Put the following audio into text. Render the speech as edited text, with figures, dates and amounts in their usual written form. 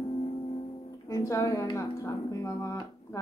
I'm sorry I'm not talking a lot.